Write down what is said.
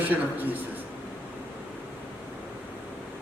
Of Jesus.